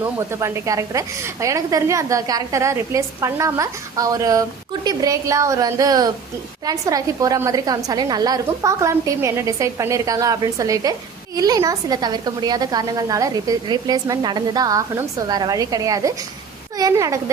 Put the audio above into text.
Muthupandi character எனக்கு தெரிஞ்சு அந்த கேரக்டரை ரிப்ளேஸ் பண்ணாமல் ஒரு குட்டி பிரேக்ல அவர் வந்து ட்ரான்ஸ்ஃபர் ஆகி போகிற மாதிரி காமிச்சாலே நல்லா இருக்கும். பார்க்கலாம் டீம் என்ன டிசைட் பண்ணியிருக்காங்க அப்படின்னு சொல்லிட்டு. இல்லைன்னா சில தவிர்க்க முடியாத காரணங்கள்னால ரீப்ளேஸ்மெண்ட் நடந்து தான் ஆகணும். ஸோ வேறு வழி கிடையாது. ஸோ என்ன நடக்குது?